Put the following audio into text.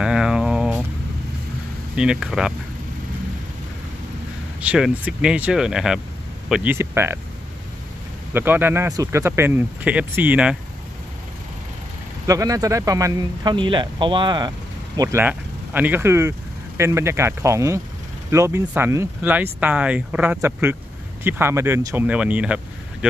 ว นี่นะครับ เชิญซิกเนเจอร์นะครับ เปิด 28 แล้วก็ด้านหน้าสุดก็จะเป็น KFC นะ เราก็น่าจะได้ประมาณเท่านี้แหละ เพราะว่าหมดแล้ว อันนี้ก็คือเป็นบรรยากาศของโรบินสันไลฟ์สไตล์ราชพฤกษ์ที่พามาเดินชมในวันนี้นะครับ เดี๋ยว